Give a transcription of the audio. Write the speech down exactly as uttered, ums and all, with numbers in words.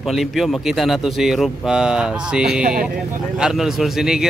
Panlimpyo, makita nato si Rob, ah, si Arnold Schwarzenegger.